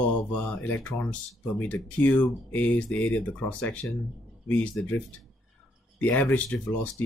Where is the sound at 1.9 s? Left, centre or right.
Left.